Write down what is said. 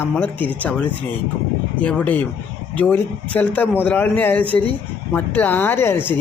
നമ്മളെ തിരിച്ച് അവർ സ്നേഹിക്കും. എവിടെയും ജോലി സ്ഥലത്തെ മുതലാളിനെ ആയാലും ശരി, മറ്റാരെ ആയാലും ശരി.